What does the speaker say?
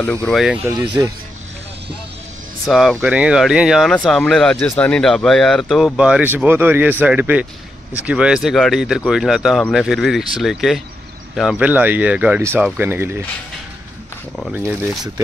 चालू करवाई अंकल जी से, साफ करेंगे गाड़ियाँ। यहाँ ना सामने राजस्थानी ढाबा यार, तो बारिश बहुत हो रही है इस साइड पे, इसकी वजह से गाड़ी इधर कोई नहीं लाता। हमने फिर भी रिक्स लेके यहाँ पे लाई है गाड़ी साफ करने के लिए। और ये देख सकते।